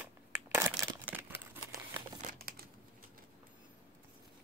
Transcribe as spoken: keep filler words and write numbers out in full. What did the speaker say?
(no speech)